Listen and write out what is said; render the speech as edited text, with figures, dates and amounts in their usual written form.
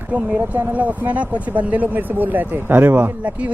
जो मेरा चैनल है उसमें ना कुछ बंदे लोग मेरे से बोल रहे थे, अरे वाह, लकी।